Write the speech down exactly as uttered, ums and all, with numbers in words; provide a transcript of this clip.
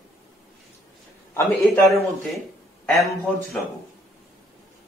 আমি এই তারের মধ্যে এম ভর ঝুলাবো।